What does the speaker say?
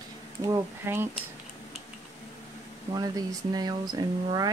We'll paint one of these nails, and right